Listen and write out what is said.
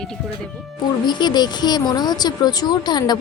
Ready করে দেবো। পূর্বীকে দেখে মনে হচ্ছে প্রচুর ঠান্ডা।